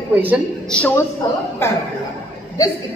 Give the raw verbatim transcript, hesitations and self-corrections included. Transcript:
Equation shows a parabola. This